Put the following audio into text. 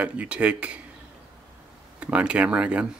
You take, come on camera again.